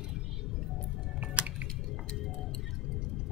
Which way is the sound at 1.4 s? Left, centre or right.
Right.